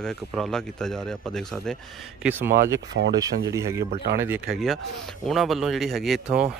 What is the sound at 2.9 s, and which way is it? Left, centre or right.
Speech, right.